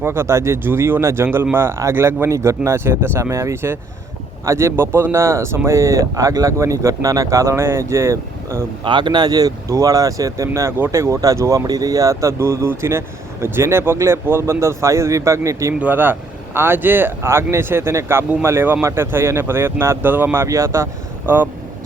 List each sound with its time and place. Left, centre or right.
0.0 s speech: right
8.8 s speech: right
15.8 s speech: right